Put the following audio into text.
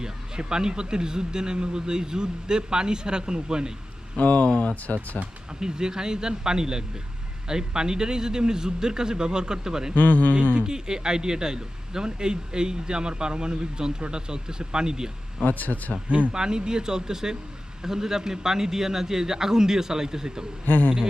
সে পানিপথের যুদ্ধে নেমে বলতো এই যুদ্ধে পানি ছাড়া কোনো উপায় নাই। ও আচ্ছা আচ্ছা। আপনি যেখানেই যান পানি লাগবে, আর এই পানিটারই যদি আপনি যুদ্ধের কাছে ব্যবহার করতে পারেন, এই থেকেই এই আইডিয়াটা এলো। যেমন এই যে আমার পারমাণবিক যন্ত্রটা চলতেছে পানি দিয়া। আচ্ছা আচ্ছা। এই পানি দিয়ে চলতেছে। এখন যদি আপনি পানি দিয়ে না দিয়ে যে আগুন দিয়ে চালাইতে চাইতাম, হ্যাঁ হ্যাঁ।